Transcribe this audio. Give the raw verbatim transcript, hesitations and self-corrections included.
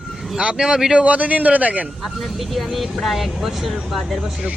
আপনি আমার ভিডিও কতদিন ধরে দেখেন? আপনার ভিডিও আমি প্রায় এক বছর বা দেড় বছর।